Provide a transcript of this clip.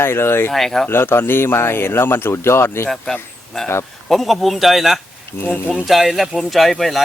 เลย ใช่ครับ แล้วตอนนี้มาเห็นแล้วมันสุดยอดนี่ ครับครับ ครับ ผมก็ภูมิใจนะ อืม ภูมิใจและภูมิใจไปหลาย